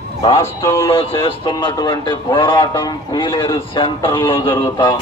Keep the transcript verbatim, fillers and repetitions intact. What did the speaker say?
రాష్ట్రంలో చేస్తున్నటువంటి పోరాటం పీలేరు సెంటర్లో జరుగుతా.